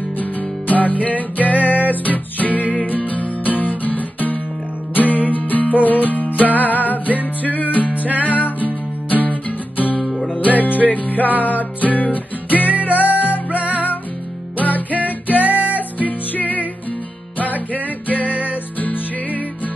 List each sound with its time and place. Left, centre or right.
0.2 s music: left
7.9 s music: right
8.2 s music: left